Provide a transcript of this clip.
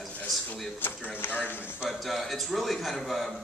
As Scalia put during the argument. But it's really kind of a